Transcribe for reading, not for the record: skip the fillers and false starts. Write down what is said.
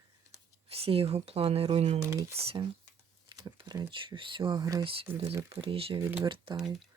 Всі його плани руйнуються. Заперечую всю агресію до Запоріжжя, відвертаю.